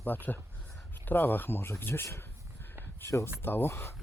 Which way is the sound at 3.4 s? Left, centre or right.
Left.